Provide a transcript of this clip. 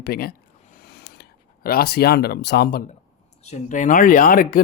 இருப்பீங்க. ராசியா நிறம் சாம்பல் நிறம். ஸோ இன்றைய நாள் யாருக்கு?